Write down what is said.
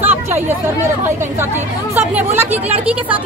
इंसाफ चाहिए सर, मेरे भाई का इंसाफ चाहिए। सबने बोला कि एक लड़की के साथ।